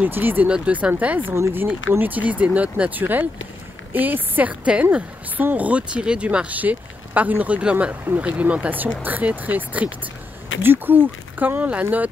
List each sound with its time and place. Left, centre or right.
0.0 s speech: right
0.5 s speech: right